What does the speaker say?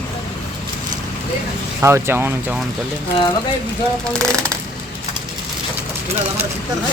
હા, ચવાણું ચવાણું કરી લે.